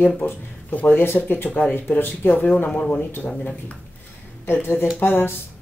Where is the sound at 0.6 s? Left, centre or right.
Left.